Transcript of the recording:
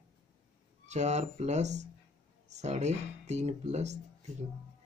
4 plus 3.5 plus 3।